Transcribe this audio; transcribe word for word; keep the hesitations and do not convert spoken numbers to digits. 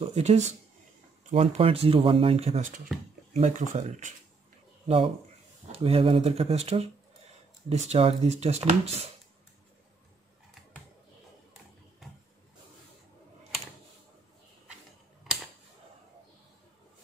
So it is one point zero one nine capacitor microfarad. Now we have another capacitor. Discharge these test leads.